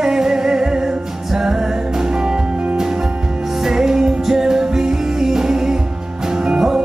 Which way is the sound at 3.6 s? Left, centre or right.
Centre.